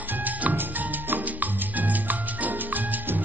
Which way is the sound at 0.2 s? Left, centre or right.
Right.